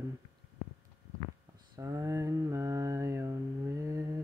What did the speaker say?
I'll sign my own.